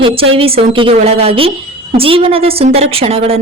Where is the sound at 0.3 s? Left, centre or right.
Right.